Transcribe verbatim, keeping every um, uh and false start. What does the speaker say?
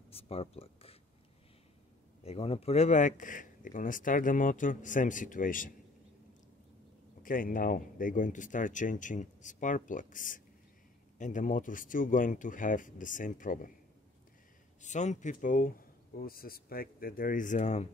spark plug. They're gonna put it back, they're gonna start the motor, same situation. Okay, now they're going to start changing spark plugs and the motor still going to have the same problem. Some people will suspect that there is a